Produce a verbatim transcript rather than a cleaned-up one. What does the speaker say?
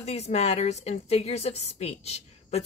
These matters in figures of speech, but